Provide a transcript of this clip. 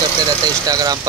करते रहते हैं इंस्टाग्राम पर।